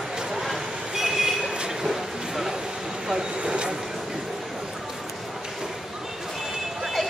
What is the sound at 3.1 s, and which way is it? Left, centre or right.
Vehicle, right.